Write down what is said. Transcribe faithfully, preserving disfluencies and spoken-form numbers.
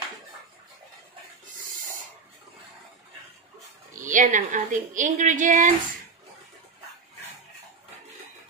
Yan ang ating ingredients.